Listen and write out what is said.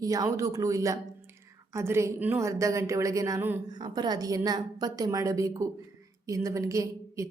ಯಾವುದೂ ಕ್ಲೂ ಇಲ್ಲ. ಆದರೆ ಇನ್ನೂ ಅರ್ಧ ಗಂಟೆ ಒಳಗೆ ನಾನು ಅಪರಾಧಿಯನ್ನು ಪತ್ತೆ ಮಾಡಬೇಕು ಎಂದವನಿಗೆ.